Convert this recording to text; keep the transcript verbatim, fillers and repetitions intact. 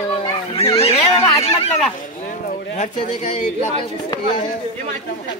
घर से देगा एक लाख ये है।